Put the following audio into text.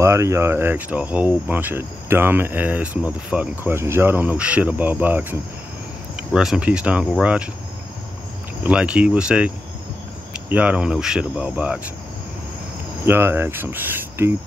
A lot of y'all asked a whole bunch of dumb ass motherfucking questions. Y'all don't know shit about boxing. Rest in peace to Uncle Roger. Like he would say, y'all don't know shit about boxing. Y'all ask some stupid.